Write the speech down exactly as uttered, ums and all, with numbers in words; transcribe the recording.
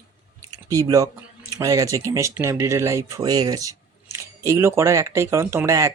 P block হয়ে গেছে, chemistry everyday life হয়ে গেছে। এগুলো করার একটাই কারণ, তোমরা এক।